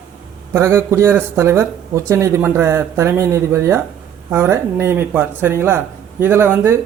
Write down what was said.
பிறகு குடியரசுத் தலைவர் உச்சநீதிமன்ற தலைமை நீதிபதியாக அவரை நியமிப்பார். சரிங்களா? இதில் வந்து